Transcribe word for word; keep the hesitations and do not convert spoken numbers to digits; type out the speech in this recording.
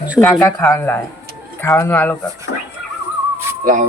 કાકા, ખાવાનું લાય, ખાવાનું આલો કાકા. લાવ.